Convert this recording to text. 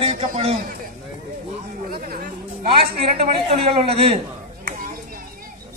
அறிவிக்கப்படும். லாஸ்ட் 2 மணித்துளிகள் உள்ளது.